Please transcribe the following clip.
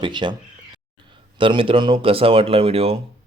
पेक्षा. तर मित्रांनो, कसा वाटला व्हिडिओ?